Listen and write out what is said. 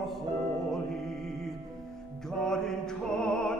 Holy, God incarnate.